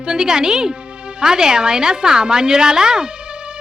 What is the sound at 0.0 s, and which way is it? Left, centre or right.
A woman's voice, right.